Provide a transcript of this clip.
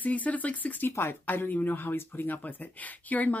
He said it's like 65. I don't even know how he's putting up with it. Here in